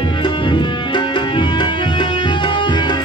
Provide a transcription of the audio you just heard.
(no speech)